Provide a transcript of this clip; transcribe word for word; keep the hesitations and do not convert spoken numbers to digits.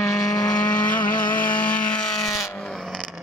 (no speech)